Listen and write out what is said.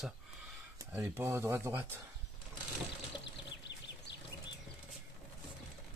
Ça, elle est pas droite droite.